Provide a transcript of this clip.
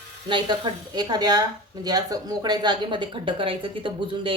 नाही तर एखाद्या म्हणजे असं मोकळ्या जागेमध्ये खड्डं करायचं, तिथं बुजून द्यायचं.